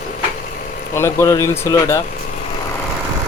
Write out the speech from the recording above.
অনেক বড় রিল ছিল এটা।